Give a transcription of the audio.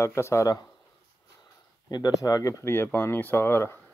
इलाका सारा इधर से आगे फिर ये पानी सारा।